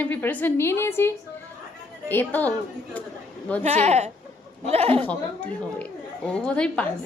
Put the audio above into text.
Preparation নিয়ে নিয়েছি। এ তো বলছে কি হবে কি হবে, ও বোধহয় পারবে।